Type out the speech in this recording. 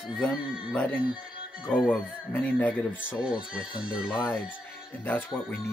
Them letting go of many negative souls within their lives, and that's what we need.